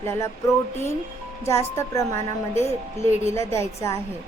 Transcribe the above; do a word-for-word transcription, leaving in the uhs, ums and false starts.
आपल्याला प्रोटीन जास्त प्रमाणामध्ये लेडीला द्यायचं आहे.